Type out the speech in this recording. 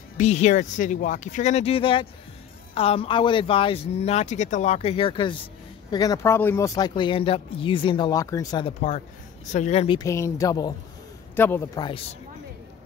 Be here at CityWalk. If you're going to do that, I would advise not to get the locker here because you're going to probably most likely end up using the locker inside the park. So you're going to be paying double the price.